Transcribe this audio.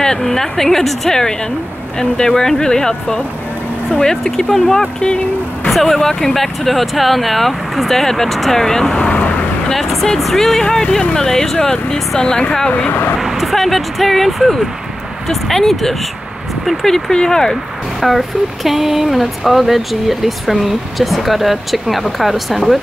Had nothing vegetarian and they weren't really helpful. So we have to keep on walking. So we're walking back to the hotel now because they had vegetarian. And I have to say it's really hard here in Malaysia, or at least on Langkawi, to find vegetarian food. Just any dish. It's been pretty, pretty hard. Our food came and it's all veggie, at least for me. Jessie got a chicken avocado sandwich.